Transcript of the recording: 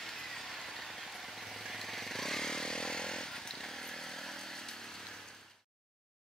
(no speech)